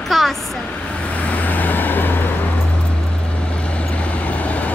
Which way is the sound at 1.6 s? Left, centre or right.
Left.